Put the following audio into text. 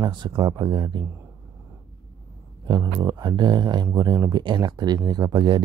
Enak sekelapa Gading. Kalau ada ayam goreng yang lebih enak dari ini Kelapa Gading.